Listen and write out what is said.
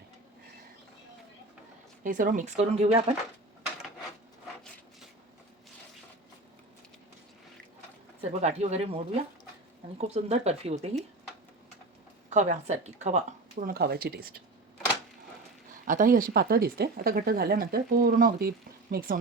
हे सर्व मिक्स करून घेऊया आपण. सर्व गाठी वगैरे मोडूया आणि खूप सुंदर बर्फी होते ही, खव्यासारखी, खवा, पूर्ण खव्याची टेस्ट. आता ही अशी पातळ दिसते. आता घट्ट झाल्यानंतर पूर्ण अगदी मिक्स होऊन.